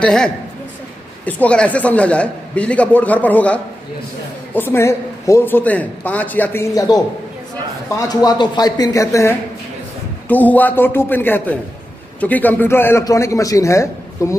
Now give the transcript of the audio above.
हैं। इसको अगर ऐसे समझा जाए, बिजली का बोर्ड घर पर होगा, उसमें होल्स होते हैं 5 या 3 या 2। 5 हुआ तो 5 पिन कहते हैं, 2 हुआ तो 2 पिन कहते हैं। क्योंकि computer electronic machine है तो।